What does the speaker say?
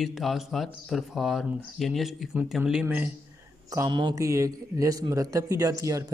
Task are performed, यानी इस हिकमत अमली में कामों की एक लिस्ट मुरत्तब की जाती है और।